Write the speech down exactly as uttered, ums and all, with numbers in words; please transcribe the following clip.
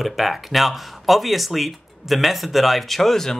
It back. Now, obviously, the method that I've chosen